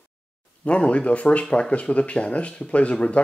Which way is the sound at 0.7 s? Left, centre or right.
Left.